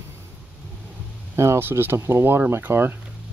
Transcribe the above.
And I also just dumped a little water in my car.